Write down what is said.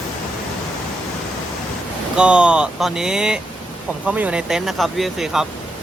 ก็ตอนนี้ผมเข้ามาอยู่ในเต็นท์นะครับ VFC ครับ